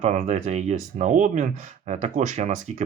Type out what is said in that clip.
Певно, здається, є на обмін. Також я, наскільки